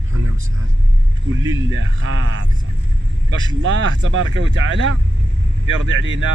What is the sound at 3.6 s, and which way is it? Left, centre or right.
Speech, right.